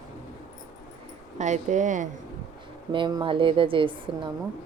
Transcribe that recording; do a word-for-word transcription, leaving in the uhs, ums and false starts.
అయితే మేము మలేదా చేస్తున్నాము.